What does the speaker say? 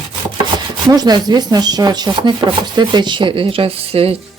Можна, звісно, що часник пропустити через